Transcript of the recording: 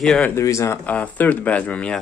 Here there is a third bedroom, yeah.